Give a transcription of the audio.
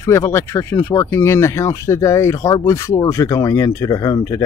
We have electricians working in the house today. The hardwood floors are going into the home today.